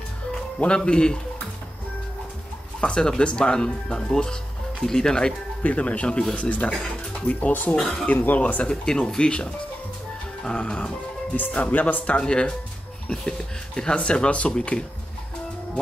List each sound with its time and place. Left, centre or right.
0.6 s speech: left
2.8 s speech: centre
5.6 s speech: left
7.7 s speech: centre
8.1 s speech: left
8.6 s speech: centre
13.7 s speech: centre